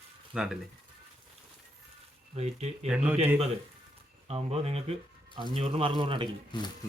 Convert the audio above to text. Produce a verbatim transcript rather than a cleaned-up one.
ഇതാണ്ടല്ലേ? Rate എണ്ണൂറ്റി എൺപത് ആകുമ്പോൾ നിങ്ങൾക്ക് അഞ്ഞൂറിനും അറുന്നൂറിനും ഇടയ്ക്ക്.